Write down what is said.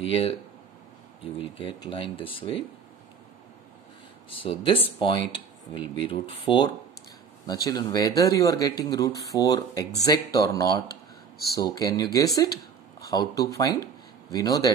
Here you will get line this way. So this point will be root 4. Now children, whether you are getting root 4 exact or not, so can you guess it? How to find? We know that.